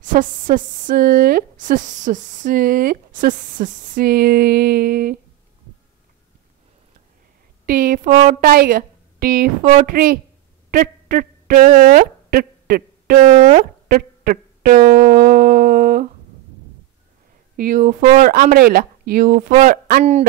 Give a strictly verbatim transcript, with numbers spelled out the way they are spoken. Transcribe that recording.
S S S S S S S S S. T for tiger, T for tree, T T T T T T T T T. U for umbrella, U for under.